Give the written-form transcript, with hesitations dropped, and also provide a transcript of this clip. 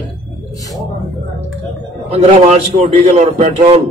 15 मार्च को डीजल और पेट्रोल।